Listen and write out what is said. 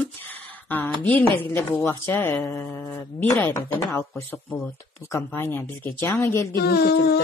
Бир мезгилде бул акча бир айда деле алып койсок болот. Бул компания бизге жаңы келди, мүмкүнчүлүктөр.